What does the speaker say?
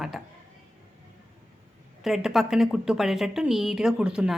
Thread పక్కనే కుట్టు పడేటట్టు నీట్గా కుడుతున్నాను.